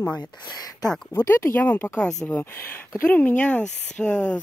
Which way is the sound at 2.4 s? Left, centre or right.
Left.